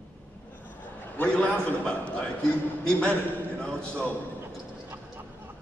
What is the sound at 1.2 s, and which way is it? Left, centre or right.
A man's voice, centre.